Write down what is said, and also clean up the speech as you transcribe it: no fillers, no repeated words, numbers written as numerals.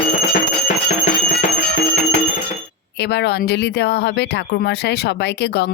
এবার অঞ্জলি দেওয়া হবে। ঠাকুরমশাই সবাইকে গঙ্গা।